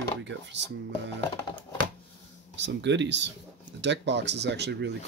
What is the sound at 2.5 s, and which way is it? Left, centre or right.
Speech, right.